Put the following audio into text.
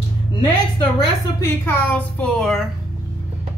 Next, the recipe calls for